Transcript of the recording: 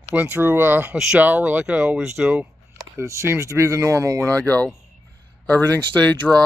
Went through a shower like I always do. It seems to be the normal when I go. Everything stayed dry.